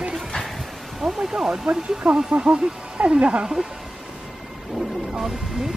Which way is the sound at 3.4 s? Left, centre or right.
Centre.